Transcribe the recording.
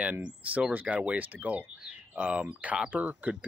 And silver's got a ways to go. Copper could.